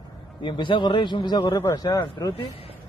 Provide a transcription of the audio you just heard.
Y empecé a correr, yo empecé a correr para allá al trote.